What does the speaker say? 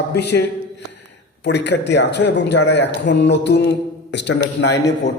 26-এ পরীক্ষার্থী আছো এবং যারা এখন নতুন স্ট্যান্ডার্ড 9-এ পড়ছো।